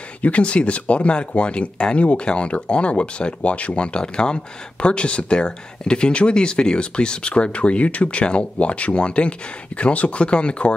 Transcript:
You can see this automatic winding annual calendar on our website, watchyouwant.com. Purchase it there, and if you enjoy these videos, please subscribe to our YouTube channel, Watch You Want Inc. You can also click on the card